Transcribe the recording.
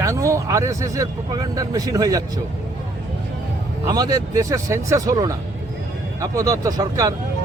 কেন আরএসএস এর প্রোপাগান্ডার মেশিন হয়ে যাচ্ছ? আমাদের দেশে সেন্সাস হলো না, অপদার্থ সরকার।